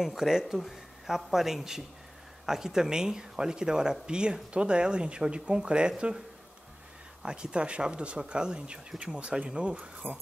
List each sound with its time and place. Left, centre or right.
0.0 s speech: centre
7.2 s speech: centre